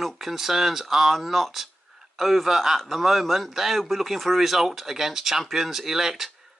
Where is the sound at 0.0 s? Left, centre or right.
Centre.